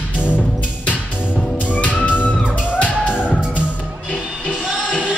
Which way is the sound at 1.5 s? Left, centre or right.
Left.